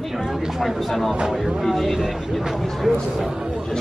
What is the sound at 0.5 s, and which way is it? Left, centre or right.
Speech, centre.